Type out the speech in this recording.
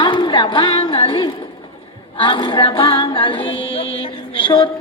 আমরা বাঙালি, আমরা বাঙালি।